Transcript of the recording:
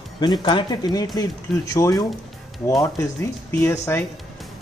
When you connect it, immediately it will show you what is the PSI.